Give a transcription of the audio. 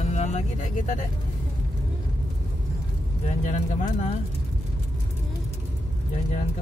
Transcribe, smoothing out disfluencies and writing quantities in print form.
Jalan lagi dek kita dek. Jalan-jalan kemana? Jalan-jalan ke